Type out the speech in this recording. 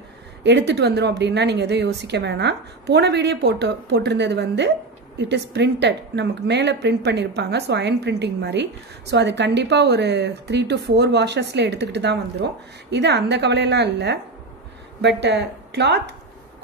எடுத்துகிட்டு வந்துடும் அப்படின்னா நீங்கள் எதுவும் யோசிக்க வேணாம். போன வீடியோ போட்டிருந்தது வந்து it is printed, நமக்கு மேலே பிரிண்ட் பண்ணியிருப்பாங்க. So iron printing மாதிரி. ஸோ அது கண்டிப்பாக ஒரு 3 to 4 வாஷஸில் எடுத்துக்கிட்டு தான் வந்துடும். இது அந்த கவலையெல்லாம் இல்லை. But cloth.